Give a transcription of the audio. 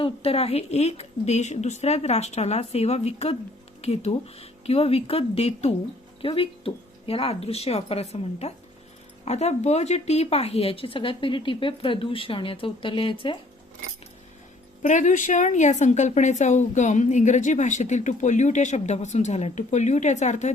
उत्तर आहे, एक देश दुसऱ्या राष्ट्राला सेवा विकत घेतो किंवा विकत देतो किंवा विकतो, याला अदृश्य व्यापार असं म्हणतात. आता ब जे टीप आहे, याची सगळ्यात पहिली टीप आहे प्रदूषण. याचं उत्तर लिहायचं आहे. प्रदूषण या संकल्पनेचा उगम इंग्रजी भाषेतील टू पोल्यूट या शब्दापासून झाला. टू पोल्यूट याचा अर्थ